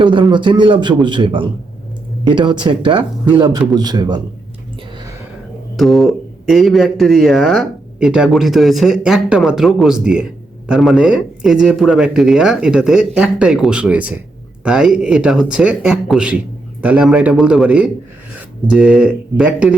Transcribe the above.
উদাহরণ হচ্ছে নীলাভ সবুজ শৈবাল। এটা হচ্ছে একটা নীলাভ সবুজ শৈবাল। তো এই ব্যাকটেরিয়া এটা গঠিত হয়েছে একটা মাত্র কোষ দিয়ে, তার মানে এই যে পুরা ব্যাকটেরিয়া এটাতে একটাই কোষ রয়েছে, তাই এটা হচ্ছে এক কোষী। তাহলে আমরা এটা বলতে পারি যে ব্যাকটেরিয়া।